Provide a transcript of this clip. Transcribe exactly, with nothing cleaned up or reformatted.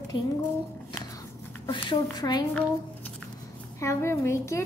Rectangle or short triangle, however you make it.